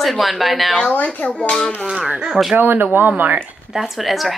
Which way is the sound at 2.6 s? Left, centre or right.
Right.